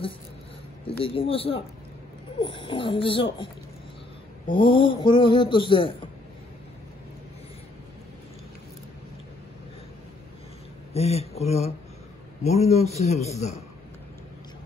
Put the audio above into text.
出てきました。なんでしょう。おお、これはひょっとして。これは森の生物だ。